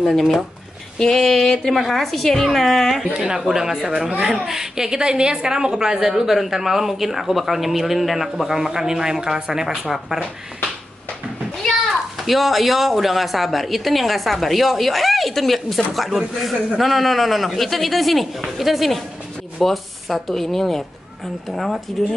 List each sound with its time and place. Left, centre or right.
0.9 s a sound: centre
1.9 s speech: centre
3.1 s a woman's voice: right
3.3 s a woman's voice: centre
11.5 s speech: centre